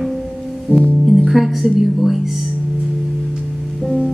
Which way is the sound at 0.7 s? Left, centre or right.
Left.